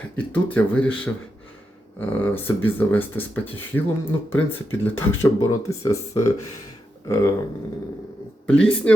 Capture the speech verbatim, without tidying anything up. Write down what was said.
І тут я вирішив е, собі завести спатіфілум. Ну, в принципі, для того, щоб боротися з е, плісняв.